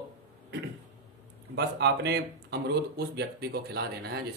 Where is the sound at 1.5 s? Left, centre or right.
Right.